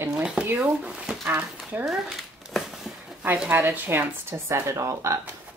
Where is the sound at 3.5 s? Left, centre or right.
Right.